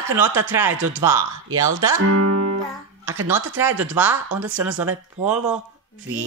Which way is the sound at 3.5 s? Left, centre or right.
Centre.